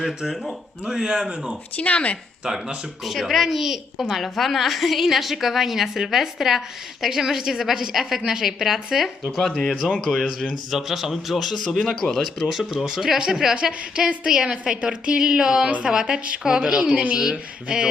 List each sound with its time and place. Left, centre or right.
0.0 s speech: centre
1.7 s speech: left
2.4 s speech: centre